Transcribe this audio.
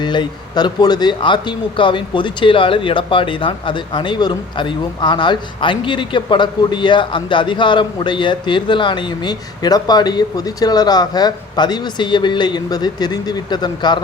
இல்லை. தற்பொழுது அதிமுகவின் பொதுச் செயலாளர் எடப்பாடி தான், அது அனைவரும் அறிவோம். ஆனால் அங்கீகரிக்கப்படக்கூடிய அந்த அதிகாரம் உடைய தேர்தல் ஆணையமே எடப்பாடியை பொதுச் செயலாளராக பதிவு செய்யவில்லை என்பது தெரிந்துவிட்டதன் காரணம்.